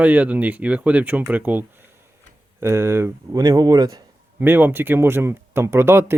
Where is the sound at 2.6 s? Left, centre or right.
Right.